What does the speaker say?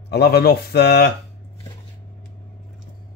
I'll have enough there.